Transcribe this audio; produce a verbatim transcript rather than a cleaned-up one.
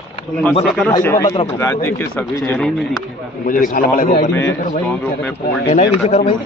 ऊपर भाई ऊपर मत रखो, राज्य के सभी जिलों में मुझे दिखाना पड़ेगा ऊपर। में स्ट्रांग रूम में पोल नहीं, नीचे करो भाई।